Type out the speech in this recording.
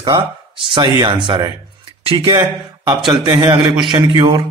इसका सही आंसर है। ठीक है, अब चलते हैं अगले क्वेश्चन की ओर।